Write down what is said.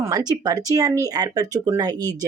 మంచి పరిచయాన్ని ఏర్పరచుకున్న ఈ.